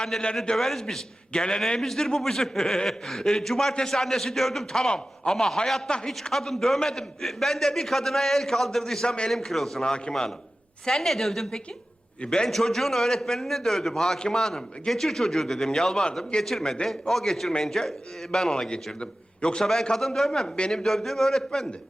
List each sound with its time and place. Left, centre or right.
0.0 s a man's voice: centre
1.3 s a man's voice: centre
6.2 s a man's voice: centre
9.3 s a woman's voice: centre
9.8 s a man's voice: centre
12.2 s a man's voice: centre